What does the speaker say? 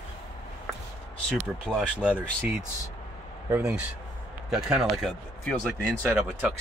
Super plush leather seats. Everything's got kind of like a, feels like the inside of a tuxedo.